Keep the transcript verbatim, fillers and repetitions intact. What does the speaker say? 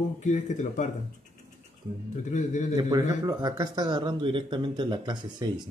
Quieres que te lo partan. treinta y nueve, treinta y nueve, Por ejemplo, acá está agarrando directamente la clase seis.